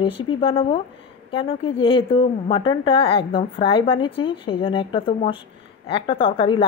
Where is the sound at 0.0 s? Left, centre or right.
Centre.